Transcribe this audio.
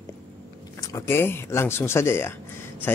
Oke, langsung saja ya. Saya